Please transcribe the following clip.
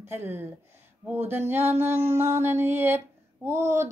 Til. Bu dúnyanıń nanın yep, o.